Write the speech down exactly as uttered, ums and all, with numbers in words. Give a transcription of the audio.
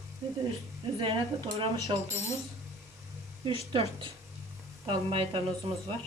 Ve de üzerine de doğramış olduğumuz üç dört dal maydanozumuz var.